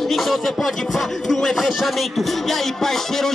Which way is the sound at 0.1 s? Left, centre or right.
Centre.